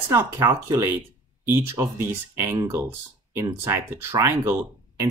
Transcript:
Let's now calculate each of these angles inside the triangle and